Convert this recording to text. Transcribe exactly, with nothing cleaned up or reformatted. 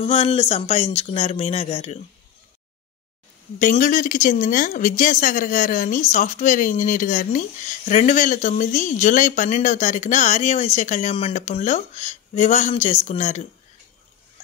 అభిమానులు సంపాదించుకున్నారు మీనా గారు. బెంగళూరుకి చెందిన విద్యాసాగర్ గారు అని సాఫ్ట్వేర్ ఇంజనీర్ గారిని రెండు వేల తొమ్మిది జూలై పన్నెండవ తారీఖున ఆర్యవైశ్య కళ్యాణ మండపంలో వివాహం చేసుకున్నారు.